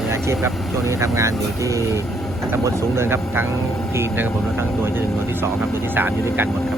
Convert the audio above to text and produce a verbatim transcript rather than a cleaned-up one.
อาชีพครับช่วงนี้ทำงานอยู่ที่ตำบลสูงเนินครับทั้งทีมนะครับผมและทั้งหน่วยที่หนึ่งหน่วยที่สองครับหน่วยที่สามอยู่ด้วยกันหมดครับ.